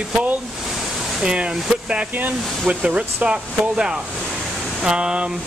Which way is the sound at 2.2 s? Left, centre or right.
Right.